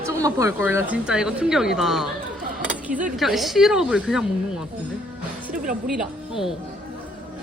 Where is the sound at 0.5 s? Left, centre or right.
Centre.